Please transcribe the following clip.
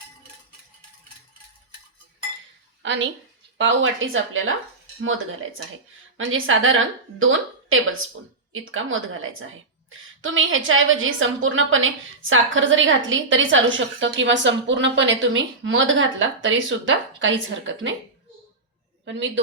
आणि पाव वाटीच आपल्याला मध घालायचा आहे, म्हणजे साधारण 2 टेबलस्पून इतका मध घालायचा आहे. तुम्ही ह्याच्याऐवजी संपूर्णपणे साखर जरी घातली तरी चालू शकतं किंवा संपूर्णपणे तुम्ही मध घातला तरी सुद्धा काहीच हरकत नाही, पण मी